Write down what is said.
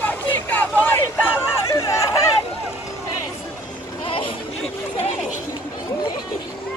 Kika voitava yöhön! Hei. Hei. Hei.